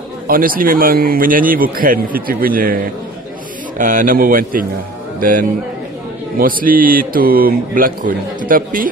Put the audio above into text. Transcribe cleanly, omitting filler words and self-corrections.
Honestly, memang menyanyi bukan Fitri punya number one thing lah. Dan mostly to berlakon. Tetapi